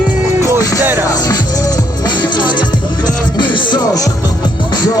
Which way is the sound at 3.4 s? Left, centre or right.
Left.